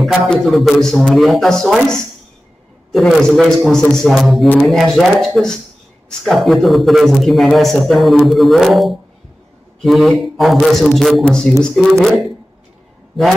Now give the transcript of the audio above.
Capítulo 2 são orientações. 3, leis conscienciais e bioenergéticas. Esse capítulo 3 aqui merece até um livro novo, que vamos ver se um dia eu consigo escrever, né?